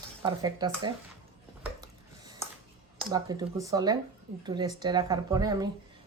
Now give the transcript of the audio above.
Perfect আছে। বাকিটুকু চলেন একটু রেস্টে রাখার পরে আমি।